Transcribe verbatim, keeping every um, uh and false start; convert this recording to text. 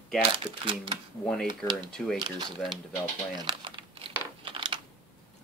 Gap between one acre and two acres of undeveloped land.